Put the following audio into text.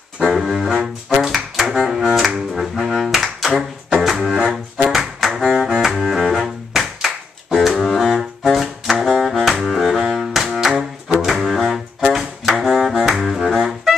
(no speech)